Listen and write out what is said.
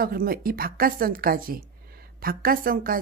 그러면 이 바깥선까지.